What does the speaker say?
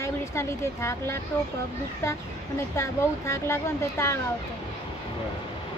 ડાયાબિટીસના લીધે થાક લાગતો, પગ દુખતા અને બહુ થાક લાગતો ને તો તાવ આવતો. બરાબર.